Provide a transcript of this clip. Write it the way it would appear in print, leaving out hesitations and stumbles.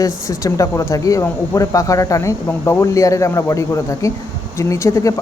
সিস্টেমটা করে থাকি এবং উপরে পাখাটা টানি এবং ডবল লেয়ারের আমরা বডি করে থাকি, যে নিচে থেকে।